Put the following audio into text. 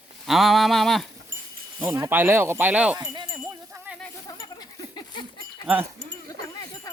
เอามามามามา นู่นเขาไปแล้วเขาไปแล้ว แน่แน่มูอยู่ทางไหนแน่อยู่ทางไหน อ่ะ อยู่ทางไหนอยู่ทาง